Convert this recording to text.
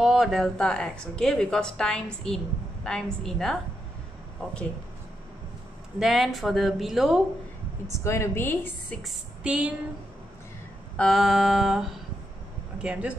Delta x, okay, because times in, okay. Then for the below, it's going to be 16. Okay, I'm just